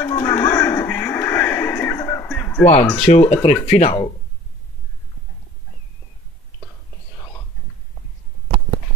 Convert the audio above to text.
1 2 3 final.